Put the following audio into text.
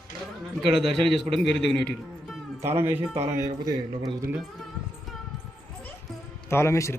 ఇక్కడ దర్శనం చేసుకోవడానికి వేరే దేవుని పెట్టారు. తాళం వేసి, తాళం వేయకపోతే లోపల చూస్తుంటే తాళం వేసిరు.